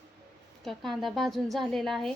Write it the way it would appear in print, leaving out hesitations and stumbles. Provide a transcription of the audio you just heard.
का कांदा भाजून झालेला आहे.